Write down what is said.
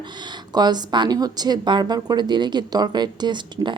Cause পানি হচ্ছে বারবার করে দিলে কি তরকারির টেস্টটা।